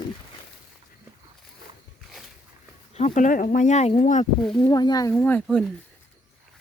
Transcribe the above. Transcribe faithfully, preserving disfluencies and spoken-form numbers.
เฮาก็เลยออกมาย้ายงัวผูกงัวย้ายงัวให้เพิ่น